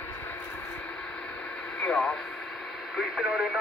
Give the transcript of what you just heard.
Ja. Du, ich bin heute